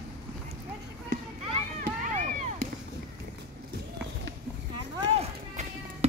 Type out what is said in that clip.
Get the grip and go.